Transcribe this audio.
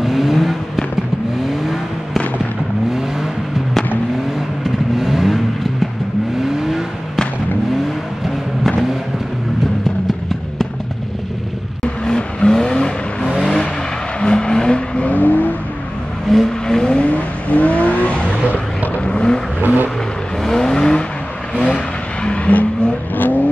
(no speech)